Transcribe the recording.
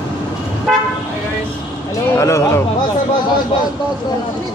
Hello hello.